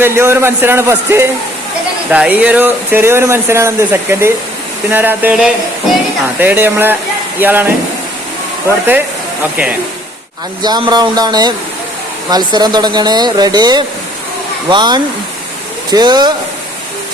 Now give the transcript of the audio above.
വലിയൊരു മനുഷ്യനാണ് ഫസ്റ്റ്. ഈ ഒരു ചെറിയൊരു മനുഷ്യനാണ് എന്ത് സെക്കൻഡ്. പിന്നെ ആരാ തേർഡ്? ആ, തേർഡ് നമ്മളെ ഇയാളാണ്. ഫോർത്ത്. ഓക്കെ, അഞ്ചാം റൗണ്ടാണ് മത്സരം തുടങ്ങണേ. റെഡി, 1 2.